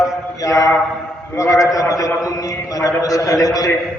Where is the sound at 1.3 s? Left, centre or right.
Left.